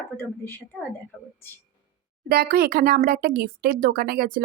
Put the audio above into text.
তারপর তোমাদের সাথে আবার দেখা করছি। দেখো, এখানে আমরা একটা গিফটের দোকানে গেছিলাম।